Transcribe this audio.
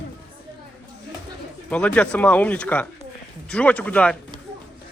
Молодець сама, умничка. Животик ударь.